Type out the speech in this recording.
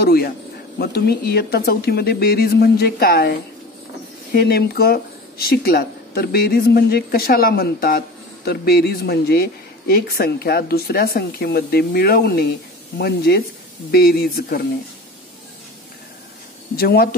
करूया. मग तुम्ही इयत्ता चौथीमध्ये बेरीज म्हणजे काय हे नेमकं शिकलात. तर बेरीज म्हणजे कशाला म्हणतात? तर बेरीज म्हणजे एक संख्या दुसऱ्या संख्येमध्ये मिळवणे म्हणजेच बेरीज करणे. जेव्हा